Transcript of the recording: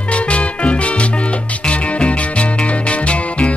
(no speech)